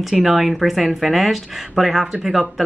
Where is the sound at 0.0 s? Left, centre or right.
Centre.